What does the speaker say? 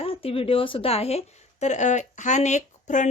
ती व्हिडिओसुद्धा आहे. तर हा नेक फ्रंट.